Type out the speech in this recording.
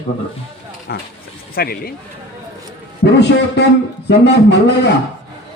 ಬಂದ್ರು. ಹಾಂ ಸರಿ, ಇಲ್ಲಿ. Purushottam son of Mallayya.